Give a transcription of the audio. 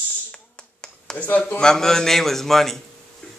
My middle name is Money.